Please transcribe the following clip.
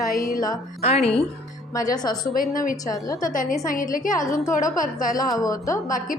आईला आणि माझ्या सासूबाईंना विचारलं तर त्यांनी सांगितले की अजून थोडं परतायला हवं होतं, बाकी.